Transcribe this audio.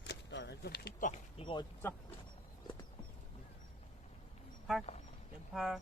야, 좀 춥다. 이거 어디자? 팔? 왼팔.